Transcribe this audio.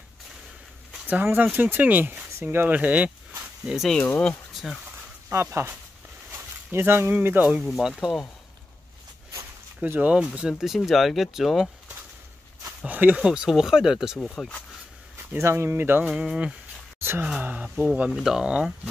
자, 항상 층층이 생각을 해 내세요. 자, 아파. 이상입니다. 어이구, 많다. 그죠? 무슨 뜻인지 알겠죠? 아, 이거 소복하게 됐다, 소복하게. 이상입니다. 자, 보고 갑니다.